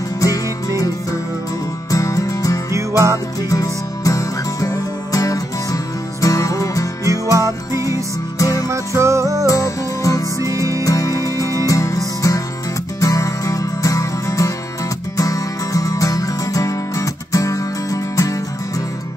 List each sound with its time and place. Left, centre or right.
0.2 s music: left
7.1 s music: right
8.4 s music: left
8.6 s music: right
9.5 s music: left
10.4 s music: right
10.8 s music: left